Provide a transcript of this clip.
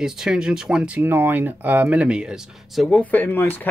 is 229 millimeters. So it will fit in most